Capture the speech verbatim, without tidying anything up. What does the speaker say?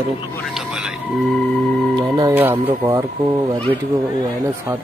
होइन, यो हाम्रो घरको घरबेटीको होइन छत।